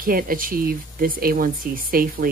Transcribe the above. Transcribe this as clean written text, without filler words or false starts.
Can't achieve this A1C safely.